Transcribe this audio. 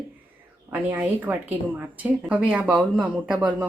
અને આ એક વાટકીનું માપ છે. હવે આ બાઉલમાં, મોટા બાઉલમાં.